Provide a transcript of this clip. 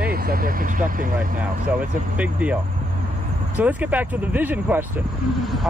States that they're constructing right now. So it's a big deal. So let's get back to the vision question.